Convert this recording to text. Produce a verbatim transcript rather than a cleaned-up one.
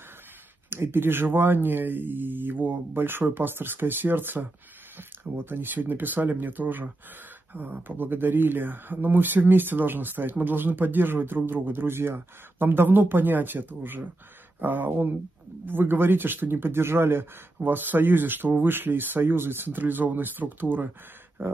И переживания, и его большое пасторское сердце. Вот они сегодня написали мне тоже, поблагодарили. Но мы все вместе должны стоять, мы должны поддерживать друг друга, друзья. Нам давно понять это уже. Он, вы говорите, что не поддержали вас в Союзе, что вы вышли из Союза, из централизованной структуры.